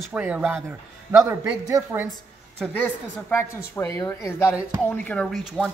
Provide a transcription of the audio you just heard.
Sprayer rather. Another big difference to this disinfectant sprayer is that it's only going to reach one.